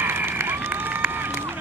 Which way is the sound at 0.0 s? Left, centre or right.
Right.